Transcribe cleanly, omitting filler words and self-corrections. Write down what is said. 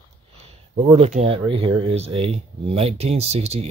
What we're looking at right here is a 1960